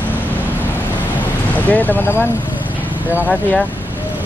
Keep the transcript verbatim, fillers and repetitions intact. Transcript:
Oke teman-teman, terima kasih ya.